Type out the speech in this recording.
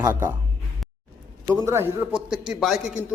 ঢাকা। তো বন্ধুরা, হিরোর প্রত্যেকটি বাইকে কিন্তু